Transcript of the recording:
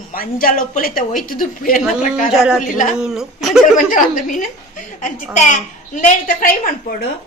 ಮಂಜಲ್ ಒಪ್ಪುಲಿತ ಹೋಯ್ತುದು ಎನ್ನ ಪ್ರಕಾರ. ಮಂಜಲ ಪುಲಿಲ. ಮೀನು. ಮಂಜಲ್ ಮಂಜಲ್ ಅಂತ ಮೀನು ಅಂಚಿತ್ತೆ. ಇಂದೇನಿತ್ತೆ ಫ್ರೈ ಮಾಡ್ಪೋಡು.